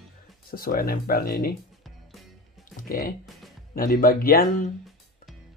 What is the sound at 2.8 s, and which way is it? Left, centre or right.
Speech, left.